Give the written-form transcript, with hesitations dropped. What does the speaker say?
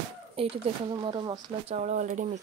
ଏଇଠି ଦେଖନ୍ତୁ, ମୋର ମସଲା ଚାଉଳ ଅଲରେଡ଼ି।